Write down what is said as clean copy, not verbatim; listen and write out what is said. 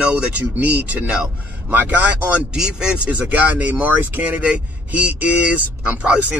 Know that you need to know. My guy on defense is a guy named Maurice Canady. He is, I'm probably saying